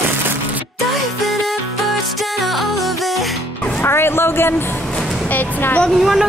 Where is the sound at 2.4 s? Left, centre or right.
Centre.